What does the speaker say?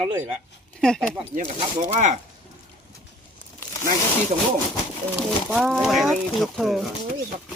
เอาเลยละ ตามว่ายังกับทักบอกว่า นายก็ตี2 โมง โอ้บ้าทีโถ โอ้ยบัก